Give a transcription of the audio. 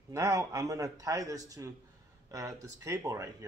Now I'm going to tie this to this cable right here.